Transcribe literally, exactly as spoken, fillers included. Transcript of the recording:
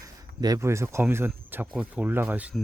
내부에서 거미손 잡고 이렇게 올라갈 수 있는.